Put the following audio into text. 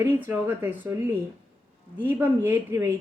ஸ்லோகத்தை சொல்லி தீபம் ஏற்றி.